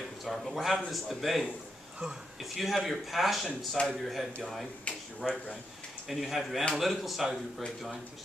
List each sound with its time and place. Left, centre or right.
0.2 s speech: centre
2.5 s speech: centre
4.9 s a sound: left
5.2 s speech: centre